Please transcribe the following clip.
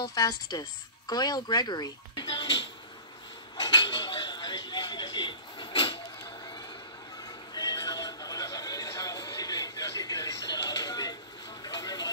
Fastest, Goyle Gregory.